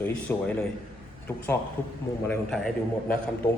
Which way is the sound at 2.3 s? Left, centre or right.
Centre.